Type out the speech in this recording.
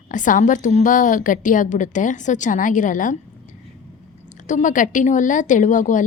ಸಾಂಬಾರು ತುಂಬ ಗಟ್ಟಿಯಾಗ್ಬಿಡುತ್ತೆ, ಸೊ ಚೆನ್ನಾಗಿರಲ್ಲ. ತುಂಬ ಗಟ್ಟಿನೂ ಅಲ್ಲ, ತೆಳುವಾಗೂ ಅಲ್ಲ.